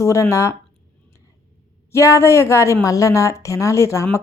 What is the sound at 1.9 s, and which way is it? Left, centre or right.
Speech, left.